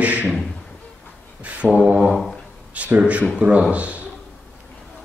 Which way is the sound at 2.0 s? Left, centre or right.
Centre.